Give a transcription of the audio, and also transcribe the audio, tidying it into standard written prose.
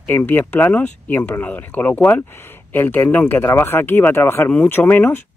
En pies planos y en pronadores. Con lo cual, el tendón que trabaja aquí va a trabajar mucho menos.